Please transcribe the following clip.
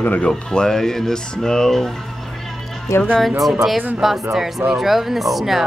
We're gonna go play in the snow. Yeah, we're going to Dave and Buster's, and we drove in the snow.